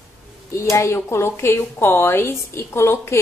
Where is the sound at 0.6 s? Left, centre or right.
Left.